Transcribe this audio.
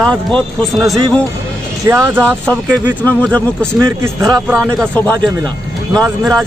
आज बहुत खुश नसीब हूँ कि आज आप सबके बीच में मुझे जम्मू कश्मीर की इस धरा पर आने का सौभाग्य मिला। मेरा।